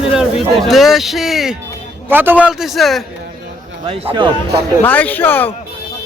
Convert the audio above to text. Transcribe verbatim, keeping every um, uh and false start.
দেশি। কত বলতেছে? বাইশশো। বাইশশো।